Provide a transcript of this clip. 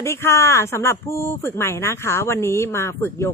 สดีค่ะสำหรับผู้ฝึกใหม่นะคะ วันนี้มาฝึกโย